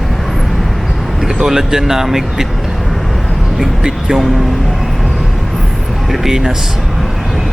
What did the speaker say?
Hindi katulad dyan na mahigpit. Mahigpit yung Pilipinas.